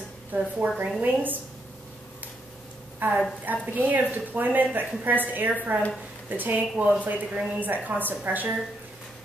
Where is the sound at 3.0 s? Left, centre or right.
Right.